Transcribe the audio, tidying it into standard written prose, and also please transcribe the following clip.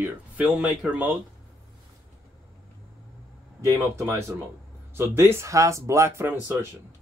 Here, filmmaker mode, game optimizer mode. So this has black frame insertion.